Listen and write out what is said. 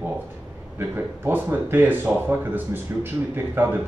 Ovde. Dakle, posle TS off-a, kada smo isključili, tek tada je.